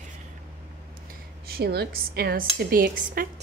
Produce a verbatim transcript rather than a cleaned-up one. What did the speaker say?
She looks as to be expected.